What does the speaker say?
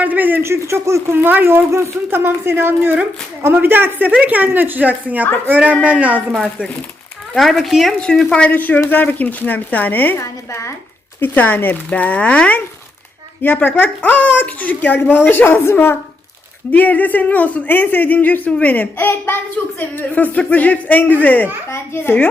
Yardım edelim çünkü çok uykum var. Yorgunsun. Tamam, seni anlıyorum. Ama bir dahaki sefere kendin açacaksın Yaprak. Öğrenmen lazım artık. Ver bakayım. Şimdi paylaşıyoruz. Ver bakayım içinden bir tane. Bir tane ben. Bir tane ben. Yaprak bak. Aa, küçücük geldi bana şansıma. Diğeri de senin olsun. En sevdiğim cips bu benim. Evet, ben de çok seviyorum. Fıstıklı cips en güzeli. Bence de. Seviyor.